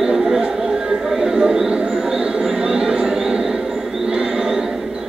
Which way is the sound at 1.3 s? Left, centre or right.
Centre.